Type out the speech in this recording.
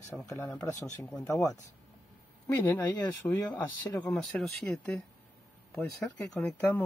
Sabemos que la lámpara son 50 watts. Miren, ahí subió a 0,07. Puede ser que conectamos.